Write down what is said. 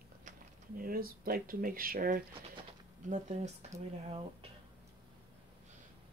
And I always like to make sure nothing is coming out.